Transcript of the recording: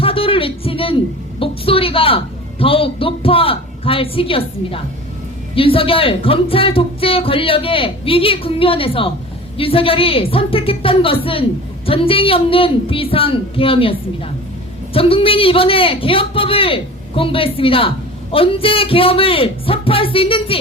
타도를 외치는 목소리가 더욱 높아갈 시기였습니다. 윤석열 검찰 독재 권력의 위기 국면에서 윤석열이 선택했던 것은 전쟁이 없는 비상계엄이었습니다. 전 국민이 이번에 계엄법을 공부했습니다. 언제 계엄을 선포할 수 있는지.